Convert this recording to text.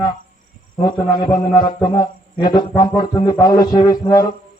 నూతన నిబంధన రక్తము ఎదుగు పంపడుతుంది. బలలో చేవేసిన వారు.